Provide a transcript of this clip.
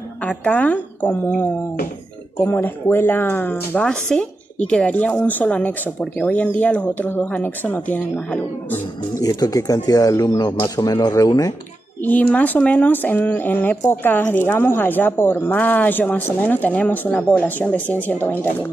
Acá como la escuela base y quedaría un solo anexo, porque hoy en día los otros dos anexos no tienen más alumnos. ¿Y esto qué cantidad de alumnos más o menos reúne? Y más o menos en épocas, digamos, allá por mayo más o menos, tenemos una población de 100, 120 alumnos.